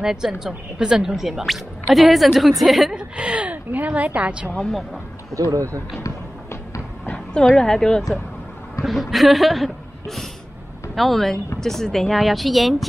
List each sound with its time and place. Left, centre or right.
0.0 s speech: centre
3.0 s a woman's voice: centre
4.6 s speech: centre
5.3 s speech: right
6.0 s a sound: left
7.4 s speech: centre
8.8 s speech: centre